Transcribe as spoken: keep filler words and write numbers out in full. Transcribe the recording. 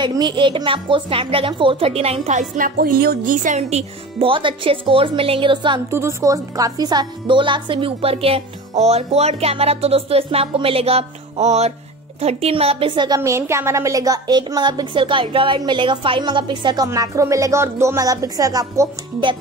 Redmi eight में आपको Snapdragon four thirty nine था, इसमें आपको Helio G seventy बहुत अच्छे स्कोर्स मिलेंगे दोस्तों। AnTuTu scores काफी सारे दो लाख से भी ऊपर के हैं। और क्वाड कैमरा तो दोस्तों इसमें आपको मिलेगा, और थर्टीन मेगापिक्सल का मेन कैमरा मिलेगा, एट मेगापिक्सल का अल्ट्रा वाइड मिलेगा, फाइव मेगापिक्सल का मैक्रो मिलेगा और दो मेगापिक्सल का आपको डेप्थ।